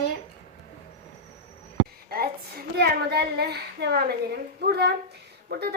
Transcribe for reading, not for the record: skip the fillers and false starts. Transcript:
Evet, diğer modelle devam edelim. Burada da